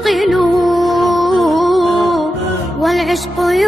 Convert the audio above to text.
يشغله والعشق.